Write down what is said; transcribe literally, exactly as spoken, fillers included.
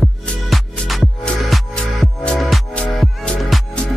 (no speech)